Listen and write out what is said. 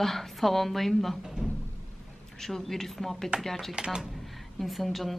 Salondayım da. Şu virüs muhabbeti gerçekten insanın canını